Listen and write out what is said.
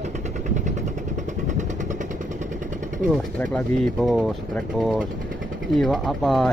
Strike lagi bos, strike bos. Iwak apa?